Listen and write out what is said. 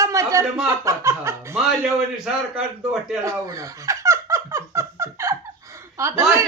समाचार. आपल्या मापात. हा, माझ्यावानी सारखा दोट्या लावू नका. आता.